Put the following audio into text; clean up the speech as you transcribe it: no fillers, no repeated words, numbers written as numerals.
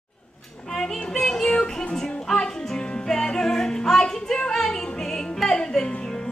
Anything you can do, I can do better. I can do anything better than you.